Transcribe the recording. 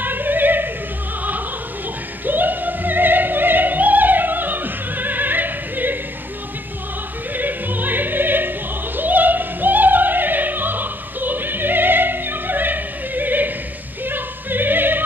Ingrato, tutto segue i tuoi lamenti, la pietà che mai disvago, poema, sublimi accenti, spira, spira.